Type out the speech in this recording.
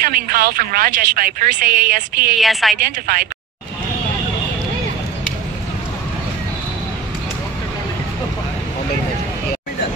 Incoming call from Rajesh by Persas identified.